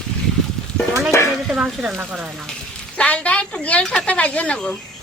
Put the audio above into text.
অনেক দেরিতে মাংস রান্না করা হয় না। চালটা একটু ঘিয়ের সাথে ভাজিয়ে নেবো।